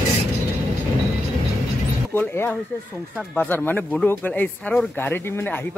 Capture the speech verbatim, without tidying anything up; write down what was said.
এয়া হৈছে চংচাক বাজাৰ। মানে বন্ধুসকল, এই ছাৰৰ গাড়ী দি মানে আহি।